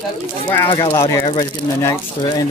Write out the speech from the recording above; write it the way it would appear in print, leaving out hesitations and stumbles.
Wow, I got loud here. Everybody's getting their nights through.